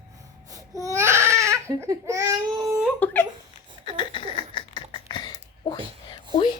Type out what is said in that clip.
อุ้ยอุ้ย